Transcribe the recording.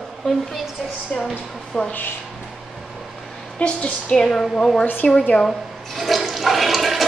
1.6 gallons per flush. Just a standard Walworth. Here we go.